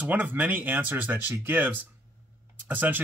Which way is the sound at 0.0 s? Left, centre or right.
Right.